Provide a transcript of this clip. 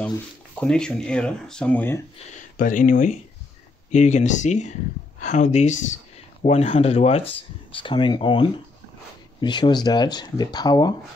Connection error somewhere, but anyway, here you can see how this 100 watts is coming on. It shows that the power.